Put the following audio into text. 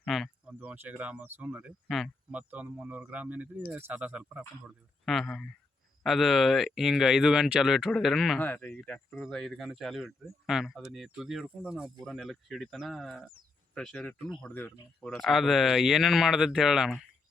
ಒಂದು 200 ಗ್ರಾಮ್ ಸುಣ್ಣ ರೀ. ಮತ್ತೊಂದು 300 ಗ್ರಾಮ್ ಏನೈತ್ರಿ ಸಾದಾ ಸಲ್ಫರ್ ಹಾಕೊಂಡು ಹೊಡೆದೇವ್ರಿ. ಹಾಂ ಹಾಂ ಅದು ಹಿಂಗೆ 5 ಗಂಟೆ ಚಾಲು ಇಟ್ಟು ಹೊಡೆದ್ರೇನು? ಹಾಂ ರೀ, ಈಗ ಟ್ರ್ಯಾಕ್ಟರ್ದ 5 ಗಂಟೆ ಚಾಲು ಇಟ್ರಿ. ಅದನ್ನ ತುದಿ ಹಿಡ್ಕೊಂಡು ನಾವು ಪೂರಾ ನೆಲಕ್ಕೆ ಸಿಡಿತನ ಪ್ರೆಷರ್ ಇಟ್ಟು ಹೊಡೆದೇವ್ರಿ ನಾವು ಪೂರಾ. ಅದು ಏನೇನು ಮಾಡ್ದೈತೆ ಹೇಳಣ್ಣ.